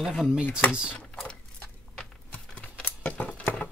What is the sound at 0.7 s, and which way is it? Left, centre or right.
Speech, centre.